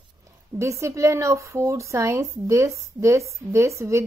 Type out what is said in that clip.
Discipline of food science, this, this, this with.